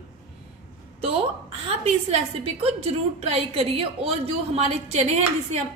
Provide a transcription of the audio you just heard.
तो आप इस रेसिपी को जरूर ट्राई करिए। और जो हमारे चने हैं जिसे हम